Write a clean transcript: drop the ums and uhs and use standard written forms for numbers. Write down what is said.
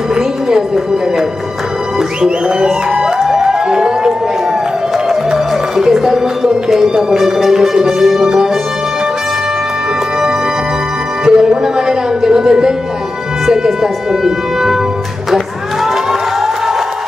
Niñas de Fuleret, mis Fulerets, Armando Premio, y que estás muy contenta por el premio que me dieron, madre. Que de alguna manera, aunque no te tenga, sé que estás conmigo. Gracias.